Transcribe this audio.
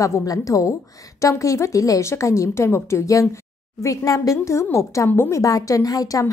Và vùng lãnh thổ. Trong khi với tỷ lệ số ca nhiễm trên 1 triệu dân, Việt Nam đứng thứ 143 trên 200.